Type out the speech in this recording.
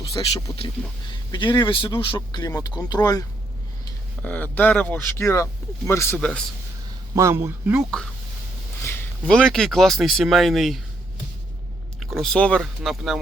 Все, що потрібно. Підігріви сідушок, клімат-контроль, дерево, шкіра, Мерседес. Маємо люк. Великий класний сімейний кросовер на.